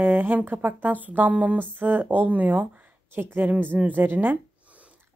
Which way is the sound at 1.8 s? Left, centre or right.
Right.